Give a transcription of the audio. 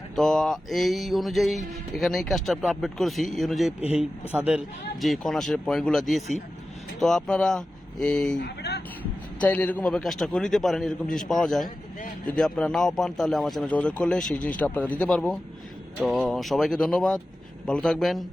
তো এই অনুযায়ী এখানে এই কাজটা একটু আপডেট করেছি, এই অনুযায়ী এই ছাদের যে কনাসের পয়েন্টগুলো দিয়েছি। তো আপনারা এই চাইলে এরকমভাবে কাজটা করে নিতে পারেন, এরকম জিনিস পাওয়া যায়। যদি আপনারা নাও পান তাহলে আমার চ্যানেলে যোগাযোগ করলে সেই জিনিসটা আপনারা দিতে পারবো। তো সবাইকে ধন্যবাদ, ভালো থাকবেন।